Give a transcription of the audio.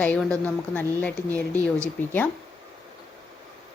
കൈ കൊണ്ടൊന്ന് നമുക്ക് നല്ലതായിട്ട് ഞെരടി യോജിപ്പിക്കാം.